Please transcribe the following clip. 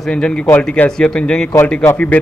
Engine की quality कैसी है। तो इंजन की क्वालिटी काफ़ी।